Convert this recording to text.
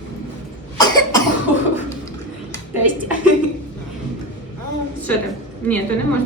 Здрасте. Що там? Ні, то не можна.